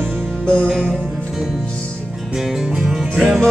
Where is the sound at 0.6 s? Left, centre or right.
Centre.